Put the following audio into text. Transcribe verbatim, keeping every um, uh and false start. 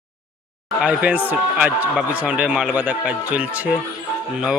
Hi friends, আজ বাপি সাউন্ডের মাল বাঁধা কাজ চলছে। নব।